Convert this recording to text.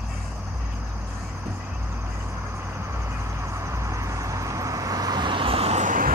(no speech)